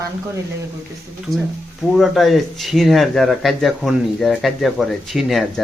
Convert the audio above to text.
করে লেগে কইতেছি, তুমি পুরোটাই ছিনহের যারা কাজ্জা খন্নি, যারা কাজ্জা করে ছিনহের।